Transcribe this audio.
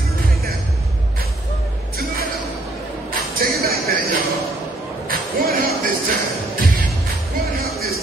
Right now. To the left. Take it back now, y'all. One hop this time. One hop this